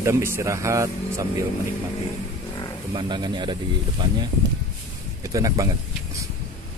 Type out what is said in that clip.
Adem, istirahat sambil menikmati pemandangan yang ada di depannya. Itu enak banget.